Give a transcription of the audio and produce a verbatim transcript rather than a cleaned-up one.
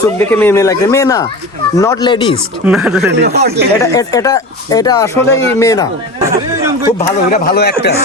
চোখ দেখে মেয়ে মেয়ে লাগে, মেয়ে না, not ladies. এটা এটা এটা আসলেই মেয়ে না, খুব ভালো, এটা ভালো একটা।